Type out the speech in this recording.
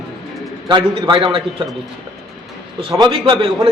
রাজনীতির বাইরে আমরা কিচ্ছু আর বুঝছি না। তো স্বাভাবিকভাবে ওখানে।